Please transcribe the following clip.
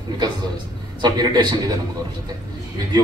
Because ಸ್ವಲ್ಪ irritation ಇದೆ ನಮಗೆ ಅವ್ರ ಜೊತೆ. With you.